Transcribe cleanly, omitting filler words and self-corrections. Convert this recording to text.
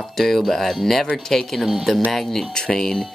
Through, but I've never taken the magnet train.